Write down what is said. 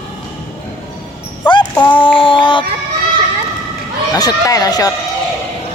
Pop! Na-shoot tayo, na-shoot.